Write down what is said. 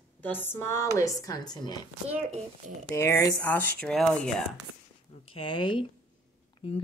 The smallest continent. Here it is. There's Australia. Okay.